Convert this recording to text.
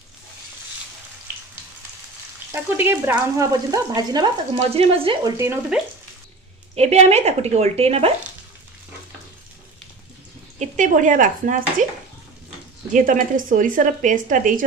ତାକୁ ଟିକେ ବ୍ରାଉନ୍ ହେବା ପର୍ଯ୍ୟନ୍ତ ଭାଜି ନେବା। ତାକୁ ମଝିରେ ମଝିରେ ଓଲଟେଇ ନେଉଥିବେ। ଏବେ ଆମେ ତାକୁ ଟିକେ ଓଲଟେଇ ନେବା। କେତେ ବଢ଼ିଆ ବାସ୍ନା ଆସୁଛି, ଯେହେତୁ ଆମେ ଏଥିରେ ସୋରିଷର ପେଷ୍ଟଟା ଦେଇଛନ୍ତି।